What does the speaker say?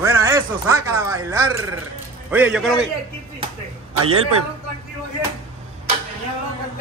Buena eso, sácala a bailar. Oye, yo creo que ayer pues.